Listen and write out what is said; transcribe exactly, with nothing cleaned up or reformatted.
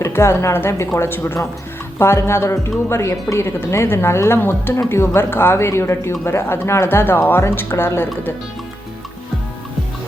இருக்குது. அதனால தான் இப்படி குழச்சி விடுறோம். பாருங்கள், அதோட டியூபர் எப்படி இருக்குதுன்னு. இது நல்ல முத்துன டியூபர், காவேரியோட டியூபர். அதனால தான் அது ஆரஞ்சு கலரில் இருக்குது.